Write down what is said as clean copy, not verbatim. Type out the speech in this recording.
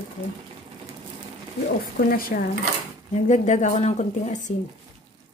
I-off ko na siya. Nagdagdag ako ng kunting asin.